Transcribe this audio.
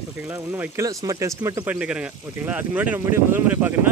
ஓகேங்களா? ஒன்றும் வைக்கல, சும்மா டெஸ்ட் மட்டும் பண்ணிக்கிறேங்க. ஓகேங்களா? அதுக்கு முன்னாடி நம்ம வீடியோ முதல் முறை பார்க்குறேன்னா.